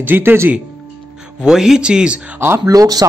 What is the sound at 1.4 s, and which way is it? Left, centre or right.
Speech, centre.